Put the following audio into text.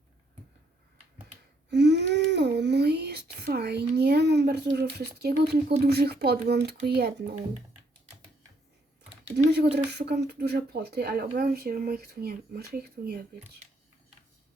No i jest fajnie. Mam bardzo dużo wszystkiego, tylko dużych pot, bo mam tylko jedną. Jedyne, czego teraz szukam, to duże poty, ale obawiam się, że moich tu nie, może ich tu nie być.